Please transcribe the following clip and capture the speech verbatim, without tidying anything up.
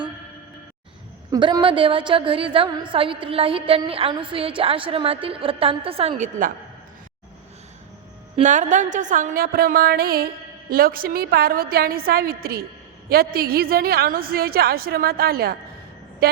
ब्रह्मदेवाच्या घरी जाऊन सावित्रीलाही त्यांनी अनुसूयेच्या आश्रमातील वृत्तांत सांगितला. नारदांच्या सांगण्याप्रमाणे लक्ष्मी, पार्वती आणि सावित्री या तिघीजणी अनुसूयेच्या आश्रमात आल्या.